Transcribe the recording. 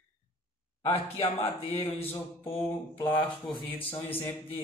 Aqui a madeira, o isopor, o plástico, o vidro são exemplos de